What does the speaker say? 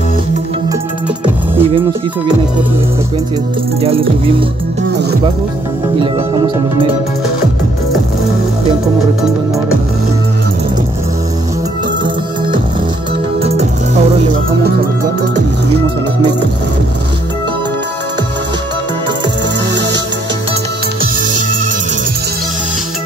Y vemos que hizo bien el corte de frecuencias. Ya le subimos a los bajos y le bajamos a los medios. Vean cómo retumban ahora las bocinas. Ahora le bajamos a los bajos y le subimos a los medios.